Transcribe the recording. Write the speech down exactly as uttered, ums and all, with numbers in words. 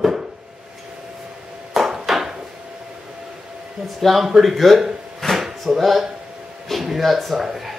It's down pretty good, so that should be that side.